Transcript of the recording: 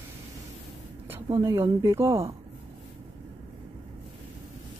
저번에 연비가